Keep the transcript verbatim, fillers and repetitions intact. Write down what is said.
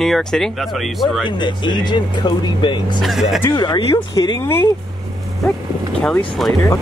New York City? That's what I used to ride. What in the Agent Cody Banks is that? Dude, are you kidding me? Is that Kelly Slater?